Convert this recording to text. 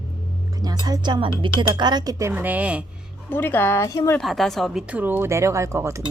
그냥 살짝만 밑에다 깔았기 때문에 뿌리가 힘을 받아서 밑으로 내려갈 거거든요.